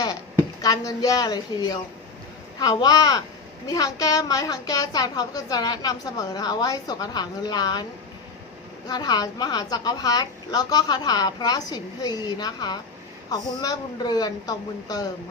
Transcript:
การเงินแย่เลยทีเดียว ถามว่ามีทางแก้ไหมทางแก้อาจารย์ท็อปก็จะแนะนำเสมอนะคะ ว่าให้สวดคาถาเงินล้าน คาถามหาจักรพรรดิแล้วก็คาถาพระฉิมพลีนะคะ ของคุณแม่บุญเรือนตรงบุญเติม